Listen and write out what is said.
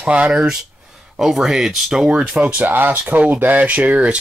Recliners, overhead storage, folks, the ice cold dash area. It's